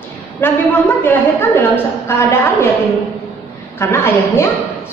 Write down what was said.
Nabi Muhammad dilahirkan dalam keadaan yatim karena ayahnya